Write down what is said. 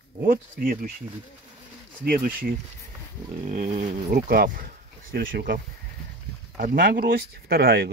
Вот следующий рукав. Следующий рукав. Одна гроздь, вторая.